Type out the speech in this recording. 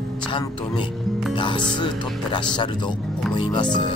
ちゃんとね、打数取ってらっしゃると思います。